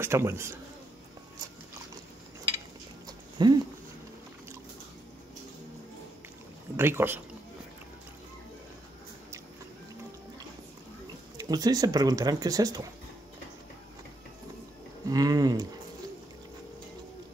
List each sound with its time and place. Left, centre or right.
0.0 s speech: centre
3.1 s a sound: centre
6.8 s speech: centre
11.3 s speech: centre
15.0 s speech: centre